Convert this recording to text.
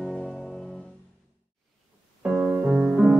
(no speech)